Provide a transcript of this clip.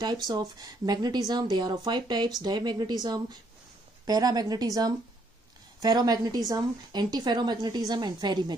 Types of magnetism, they are of 5 types: diamagnetism, paramagnetism, ferromagnetism, antiferromagnetism and